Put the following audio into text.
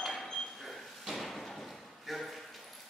Here.